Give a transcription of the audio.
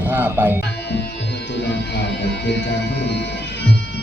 ผ้าไป ตุลาผ่าเบญจาพนม